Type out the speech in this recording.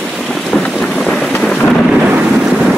(no speech)